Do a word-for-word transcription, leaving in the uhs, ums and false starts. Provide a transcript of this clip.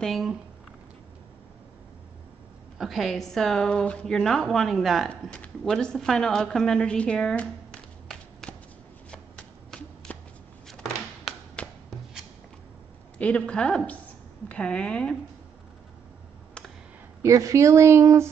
Thing. Okay, so you're not wanting that. What is the final outcome energy here? Eight of Cups. Okay. Your feelings.